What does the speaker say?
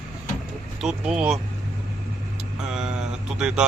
Тут було туди.